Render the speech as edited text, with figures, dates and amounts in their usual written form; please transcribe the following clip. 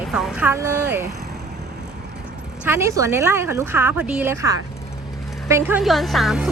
สองคันเลย ใช้ในสวนในไร่ค่ะลูกค้าพอดีเลยค่ะ เป็นเครื่องยนต์3